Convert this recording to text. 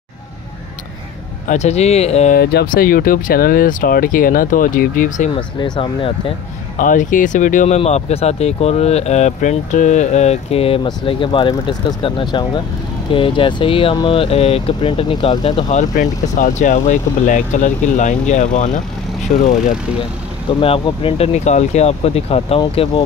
अच्छा जी, जब से YouTube channel start किया ना तो अजीब अजीब से ही मसले सामने आते हैं। आज की इस वीडियो में मैं आपके साथ एक और प्रिंट के मसले के बारे में डिस्कस करना चाहूँगा कि जैसे ही हम एक प्रिंट निकालते हैं तो हर प्रिंट के साथ जो है वो एक ब्लैक कलर की लाइन जो है वो आना शुरू हो जाती है। तो मैं आपको प्रिंट निकाल के आपको दिखाता हूँ कि वो।